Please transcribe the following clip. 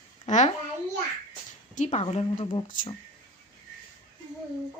হ্যাঁ, কি পাগলের মতো বকছো?